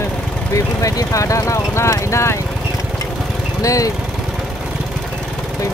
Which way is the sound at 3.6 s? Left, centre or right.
Left.